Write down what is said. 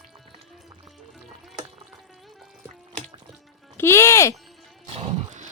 কি?